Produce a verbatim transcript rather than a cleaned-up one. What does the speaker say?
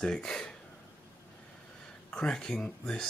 Cracking this.